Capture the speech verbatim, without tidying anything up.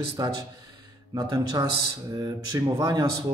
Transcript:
Na ten czas przyjmowania słowa.